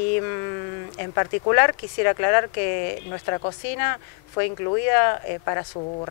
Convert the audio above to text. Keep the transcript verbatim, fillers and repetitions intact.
Y en particular quisiera aclarar que nuestra cocina fue incluida eh, para su